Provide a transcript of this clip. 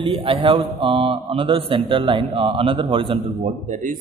I have another center line, another horizontal wall, that is.